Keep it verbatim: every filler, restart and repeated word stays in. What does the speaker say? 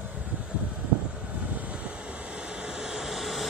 (no speech)